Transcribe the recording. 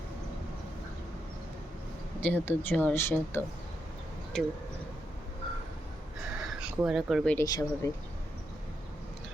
যেহেতু ঝড় সেহেতু একটু কুয়ারা করবে, এটাই স্বাভাবিক।